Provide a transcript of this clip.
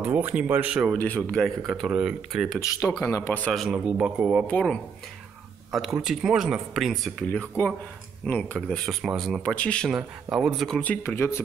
Подвох небольшой, вот здесь вот гайка, которая крепит шток, она посажена глубоко в опору. Открутить можно, в принципе, легко, ну, когда все смазано, почищено, а вот закрутить придется.